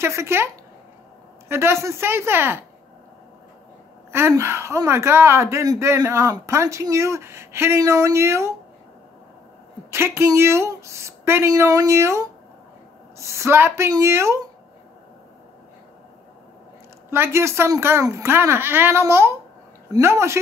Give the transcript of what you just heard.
Certificate. It doesn't say that. And oh my God, then punching you, hitting on you, kicking you, spitting on you, slapping you, like you're some kind of animal. No one should.